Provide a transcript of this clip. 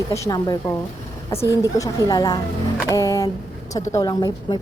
GCash number ko. Kasi hindi ko siya kilala. And sa totoo lang, may